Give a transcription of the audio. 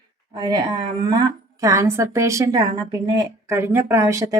അമ്മ ക്യാൻസർ പേഷ്യന്റാണ്. പിന്നെ കഴിഞ്ഞ പ്രാവശ്യത്തെ.